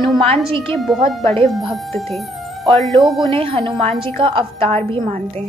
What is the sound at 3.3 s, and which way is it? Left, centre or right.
A woman's voice, right.